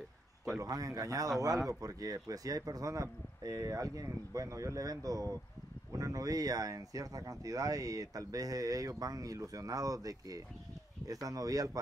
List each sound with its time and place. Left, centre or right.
0.6 s speech: right